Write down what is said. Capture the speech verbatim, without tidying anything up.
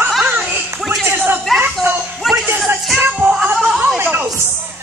Body, which is the vessel, which is the temple of the Holy Ghost.